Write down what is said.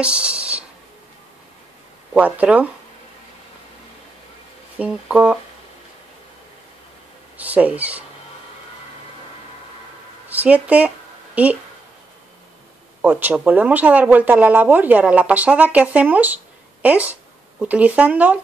3, 4, 5, 6, 7 y 8. Volvemos a dar vuelta a la labor y ahora la pasada que hacemos es utilizando